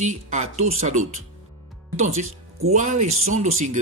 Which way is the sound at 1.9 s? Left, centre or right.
Centre.